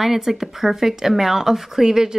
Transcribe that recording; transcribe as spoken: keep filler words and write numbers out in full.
It's like the perfect amount of cleavage.